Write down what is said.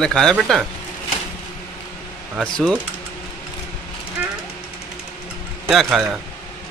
ने खाया बेटा? आंसू क्या खाया?